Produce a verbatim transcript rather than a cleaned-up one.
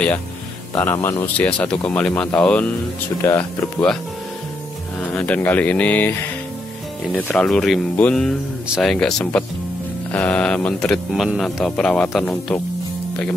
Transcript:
Ya. Tanaman usia satu koma lima tahun sudah berbuah. Dan kali ini ini terlalu rimbun, saya nggak sempat uh, mentreatment atau perawatan untuk bagaimana.